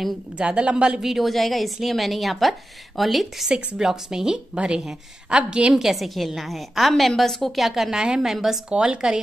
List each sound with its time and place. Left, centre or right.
0.4 s a woman's voice: right
1.0 s a woman's voice: centre; by 5.8 s right
5.8 s a woman's voice: centre
7.9 s speech: centre
8.6 s a woman's voice: right